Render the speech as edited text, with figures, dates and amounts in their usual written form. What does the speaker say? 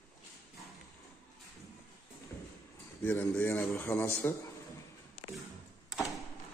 Bu yerda yana bir xonasi.